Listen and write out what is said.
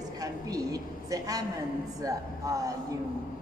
Can be the elements in.